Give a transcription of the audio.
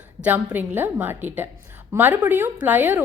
Jump ரிங்கில் மாட்டிட்டேன். மறுபடியும் plier.